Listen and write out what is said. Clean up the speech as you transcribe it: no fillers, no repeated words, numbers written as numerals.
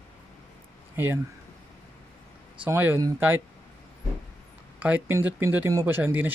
Ayan. So ngayon, kahit pindot-pindutin mo pa siya, hindi na